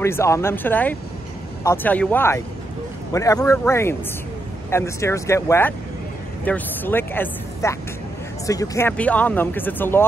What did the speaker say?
Nobody's on them today. I'll tell you why. Whenever it rains and the stairs get wet, they're slick as feck. So you can't be on them because it's a law.